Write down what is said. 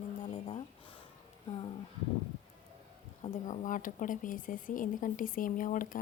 లేదా అదిగో వాటర్ కూడా వేసేసి, ఎందుకంటే సేమియా ఉడక.